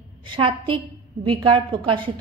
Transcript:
সাত্ত্বিক বিকার প্রকাশিত।